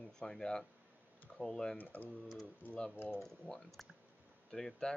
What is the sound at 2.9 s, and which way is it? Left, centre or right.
Speech, left.